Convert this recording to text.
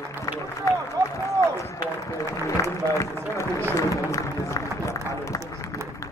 Hinweis, es wäre natürlich schön, wenn wir alle zum Spiel.